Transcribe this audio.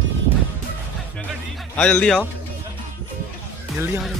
आओ जल्दी आओ, जल्दी आओ, जल्दी।